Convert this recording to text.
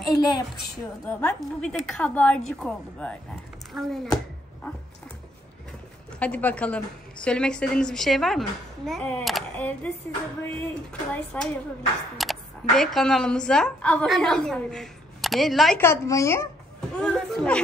Ele yapışıyordu. Bak bu bir de kabarcık oldu böyle. Al Ela. Hadi bakalım. Söylemek istediğiniz bir şey var mı? Ne? Evde siz de böyle kolay slime yapabilirsiniz. Ve kanalımıza abone olmayı ve like atmayı unutmayın.